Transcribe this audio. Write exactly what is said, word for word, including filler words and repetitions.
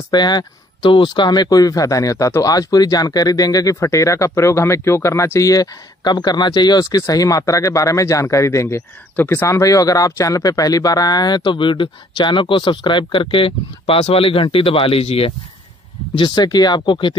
हैं तो उसका हमें कोई भी फायदा नहीं होता। तो आज पूरी जानकारी देंगे कि फटेरा का प्रयोग हमें क्यों करना चाहिए, कब करना चाहिए और उसकी सही मात्रा के बारे में जानकारी देंगे। तो किसान भाइयों, अगर आप चैनल पे पहली बार आए हैं तो वीडियो चैनल को सब्सक्राइब करके पास वाली घंटी दबा लीजिए, जिससे कि आपको खेती।